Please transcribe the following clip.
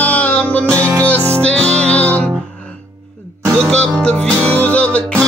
We make a stand. Look up the views of the.